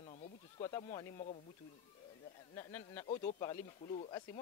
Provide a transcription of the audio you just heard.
Non, Mobutu sikoyo ata mwana moko Mobutu oyo toparle mikolo asi.